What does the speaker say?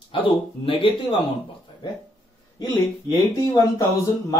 ಅದು negative amount ಬರ್ತಾ ಇದೆ. ಇಲ್ಲಿ 81,000.